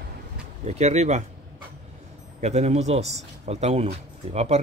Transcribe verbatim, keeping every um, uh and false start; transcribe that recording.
Y aquí arriba ya tenemos dos, falta uno. Y va para